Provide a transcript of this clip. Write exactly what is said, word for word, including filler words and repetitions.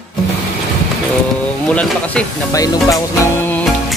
So umulan pa kasi, napainom pa ako ng